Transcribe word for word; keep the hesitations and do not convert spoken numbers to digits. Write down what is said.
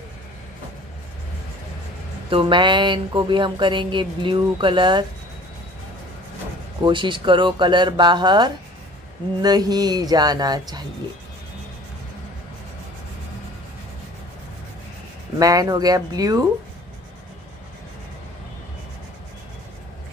तो मैन को भी हम करेंगे ब्लू कलर। कोशिश करो कलर बाहर नहीं जाना चाहिए। मैन हो गया ब्लू।